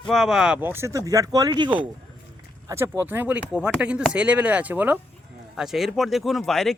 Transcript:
বাবা, বক্সের তো বিরাট কোয়ালিটি গো। আচ্ছা, প্রথমে বলি, কভারটা কিন্তু সেই লেভেলের আছে, বলো। আচ্ছা, এরপর দেখুন বাইরে।